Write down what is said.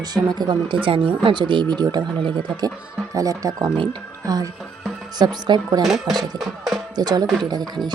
অবশ্যই আমাকে কমেন্টে জানিও। আর যদি এই ভিডিওটা ভালো লেগে থাকে তাহলে একটা কমেন্ট আর সাবস্ক্রাইব করে আমার পাশে থেকো। তো চলো ভিডিওটাকে এখানেই।